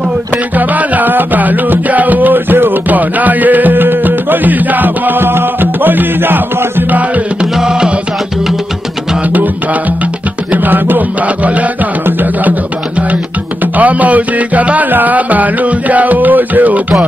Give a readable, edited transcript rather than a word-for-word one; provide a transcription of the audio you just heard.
Òsì kábàlà bàlújẹ́ ó ṣe òpọ̀ náyé. Kó sì jábọ̀, kó sì jábọ̀ sí bá èmi lọ ṣáájú. Tí máa gbóǹba kọ lẹ́tà ránṣẹ́ sátọ̀bà náà ìlú. Ọmọ òsì kábàlà bàlújẹ́ ó ṣe òpọ̀.